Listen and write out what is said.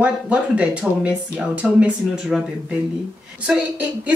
What would I tell Mercy? I would tell Mercy not to rub her belly. So.